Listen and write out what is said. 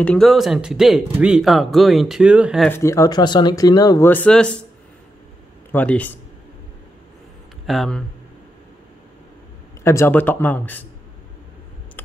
Anything Goes, and today we are going to have the ultrasonic cleaner versus what is Abzorba top mounts.